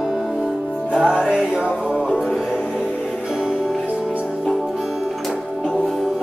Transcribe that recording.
Dare io vorrei.